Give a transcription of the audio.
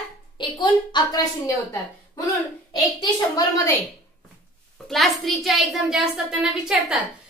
एकूण 11 शून्य होतात. म्हणून 1 ते 100 मध्ये क्लास 3च्या एक्झाम ज्या असतात त्यांना विचारतात.